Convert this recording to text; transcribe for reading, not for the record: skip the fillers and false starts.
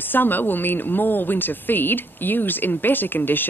Summer will mean more winter feed, ewes in better condition.